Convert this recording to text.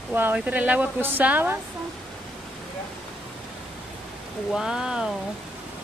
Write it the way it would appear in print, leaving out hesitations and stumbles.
Wow, este era el agua que usaba. Wow.